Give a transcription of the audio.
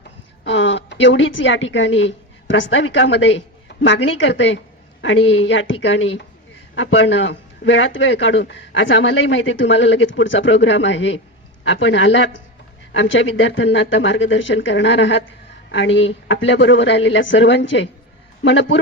एवढीच या ठिकाणी प्रास्ताविकामध्ये मागणी करते. आणि या ठिकाणी आपण वेळात वेळ काढून, आज आम्हालाही माहिती आहे तुम्हाला लगेच पुढचा प्रोग्राम आहे, आपण आलात, आमच्या विद्यार्थ्यांना आता मार्गदर्शन करणार आहात आणि आपल्याबरोबर आलेल्या सर्वांचे मनपूर्वक.